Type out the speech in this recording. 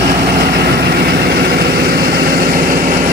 (no speech)